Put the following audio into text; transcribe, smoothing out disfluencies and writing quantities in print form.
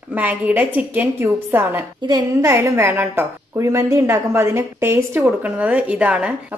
മാഗിയുടെ chicken cubes ആണ്. ഇതെന്തായാലും വേണം കേട്ടോ. കുഴിമന്തി ഉണ്ടാക്കുമ്പോൾ അതിന് ടേസ്റ്റ് കൊടുക്കുന്നത് ഇതാണ്.